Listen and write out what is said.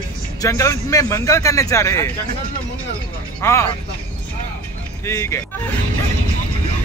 जंगल में मंगल करने जा रहे हैं। जंगल में मंगल होगा। हाँ ठीक है।